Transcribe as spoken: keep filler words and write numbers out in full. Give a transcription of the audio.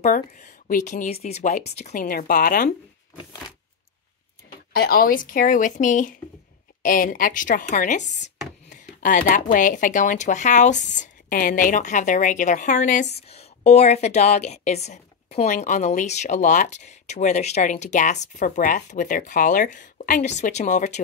We can use these wipes to clean their bottom. I always carry with me an extra harness. Uh, that way, if I go into a house and they don't have their regular harness, or if a dog is pulling on the leash a lot to where they're starting to gasp for breath with their collar, I can just switch them over to